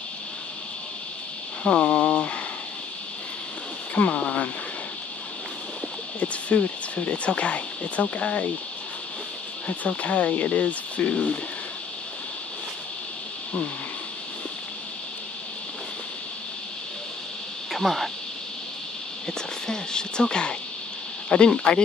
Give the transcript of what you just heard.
Oh, come on. It's food, it's food. It's okay. It's okay. It's okay. It is food. Come on. It's a fish. It's okay. I didn't.